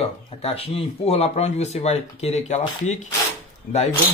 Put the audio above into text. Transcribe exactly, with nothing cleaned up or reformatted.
Ó, a caixinha empurra lá para onde você vai querer que ela fique. Daí vamos.